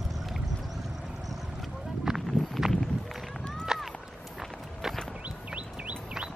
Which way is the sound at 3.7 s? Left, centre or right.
Centre.